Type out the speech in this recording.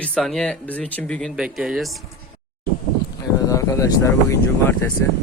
Bir saniye bizim için bir gün bekleyeceğiz. Evet arkadaşlar, bugün cumartesi.